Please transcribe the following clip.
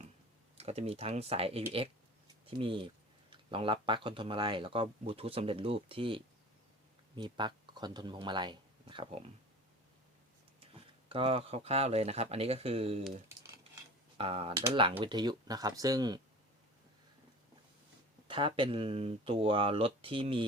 ก็จะมีทั้งสาย AUX ที่มี รองรับปลั๊ก control พวงมาลัยแล้วก็บลูทูธสำเร็จรูปที่ มีปลั๊ก control พวงมาลัยนะครับผม ก็คร่าวๆเลยนะครับ อันนี้ก็คือ ด้านหลังวิทยุนะครับ ซึ่ง ถ้าเป็นตัวรถที่มี